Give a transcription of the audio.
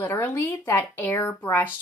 Literally that airbrushed